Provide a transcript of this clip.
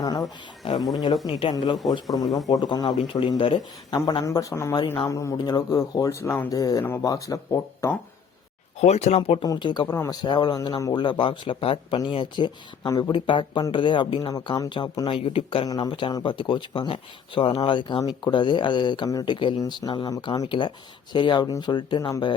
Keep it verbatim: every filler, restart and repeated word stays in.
அதனால் முடிஞ்ச அளவுக்கு நீட்டாக எந்த அளவுக்கு ஹோல்ஸ் போட முடியுமோ போட்டுக்கோங்க அப்படின்னு சொல்லியிருந்தார். நம்ம நண்பர் சொன்ன மாதிரி நாமளும் முடிஞ்ச அளவுக்கு ஹோல்ஸ்லாம் வந்து நம்ம பாக்ஸில் போட்டோம். ஹோல்ஸ் எல்லாம் போட்டு முடிச்சதுக்கப்புறம் நம்ம சேவலை வந்து நம்ம உள்ள பாக்ஸில் பேக் பண்ணியாச்சு. நம்ம எப்படி பேக் பண்ணுறது அப்படின்னு நம்ம காமிச்சோம் அப்படின்னா யூடியூப்காரங்க நம்ம சேனல் பார்த்து கோச்சிப்பாங்க. ஸோ அதனால் அது காமிக்கக்கூடாது, அது கம்யூனிட்டி கைட்லைன்ஸ்னால நம்ம காமிக்கல. சரி அப்படின்னு சொல்லிட்டு நம்ம.